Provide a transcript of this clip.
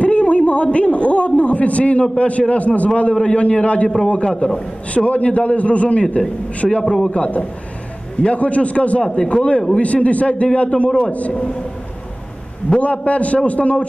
Підтримуймо один одного. Офіційно перший раз назвали в районній раді провокатором. Сьогодні дали зрозуміти, що я провокатор. Я хочу сказати, коли у 89-му році була перша установча